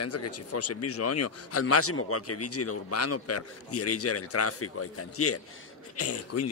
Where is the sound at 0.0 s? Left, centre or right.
Left.